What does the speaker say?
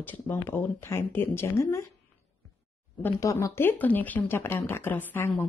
ចិត្តបងប្អូនថែមទៀតអញ្ចឹងណា។ បន្ទាប់មកទៀតក៏នាងខ្ញុំចាប់ផ្ដើមដាក់ក្រសាំងបង។